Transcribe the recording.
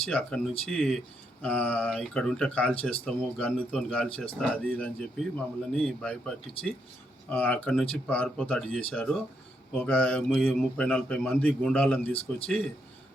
అక్కడి నుంచి ఇక్కడ ఉంటే కాల్ చేస్తాము, గన్నుతో కాల్ చేస్తా, అది ఇది అని చెప్పి మమ్మల్ని భయపట్టించి అక్కడి నుంచి పారిపోతాడు చేశారు. ఒక 30-40 మంది గుండాలను తీసుకొచ్చి.